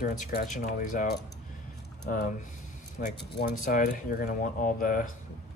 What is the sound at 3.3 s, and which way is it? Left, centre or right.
Speech, left.